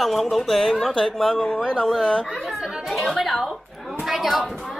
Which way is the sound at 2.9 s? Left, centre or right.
Centre.